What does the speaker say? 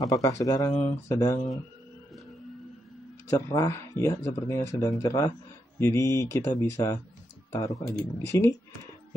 Apakah sekarang sedang cerah? Ya, sepertinya sedang cerah. Jadi kita bisa taruh aja di sini.